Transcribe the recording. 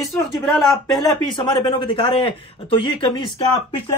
इस वक्त जी बहरहाल आप पहला पीस हमारे बहनों को दिखा रहे हैं, तो ये कमीज का पिछला।